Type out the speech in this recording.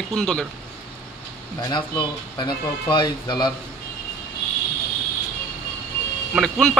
কোন দলের? তাই না আসলো, তাই না তো খোয়াই জেলার। মানে কোন?